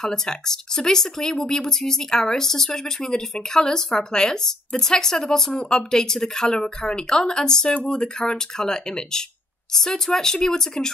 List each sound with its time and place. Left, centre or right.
0.0 s speech: centre